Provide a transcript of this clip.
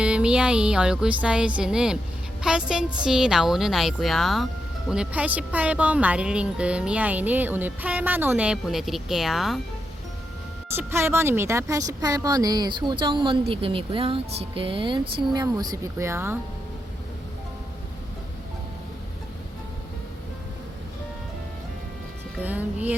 이 아이 얼굴 사이즈는 8cm 나오는 아이고요. 오늘 88번 마릴린금 이 아이는 오늘 8만원에 보내드릴게요. 88번입니다. 88번은 소정먼디금이고요. 지금 측면 모습이고요. 지금 위에